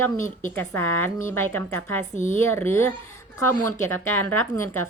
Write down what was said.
ย่อมมีเอกสาร มีใบกำกับภาษี หรือข้อมูลเกี่ยวกับการรับเงินกับ